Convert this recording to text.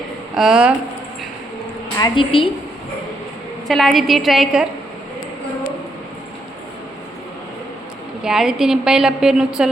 आदिती, चला आदिती, ट्राय कर. ठीक आहे, आदितीने पहिला पेन उचलला.